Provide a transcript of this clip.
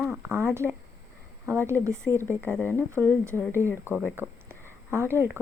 ಆವಾಗಲೇ ಬಿಸಿ ಇರಬೇಕಾದ್ರೇ ಫುಲ್ ಜರಡಿ ಹಿಡ್ಕೋಬೇಕು. ಆಗಲೇ.